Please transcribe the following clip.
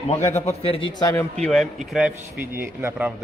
Mogę to potwierdzić, sam ją piłem i krew świni naprawdę.